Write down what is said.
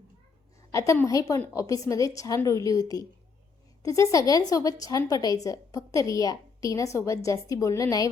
आता माही पण ऑफिसमध्ये छान रुळली होती. तिचं सगळ्यांसोबत छान पटायचं, फक्त रिया, टीनासोबत जास्ती बोलणं नाही.